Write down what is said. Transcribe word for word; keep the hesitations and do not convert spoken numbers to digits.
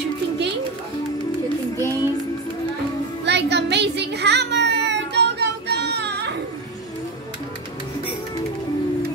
Shooting game? Shooting game. Like Amazing Hammer! Go, go, go!